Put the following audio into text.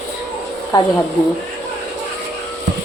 কাজে হাত দিব।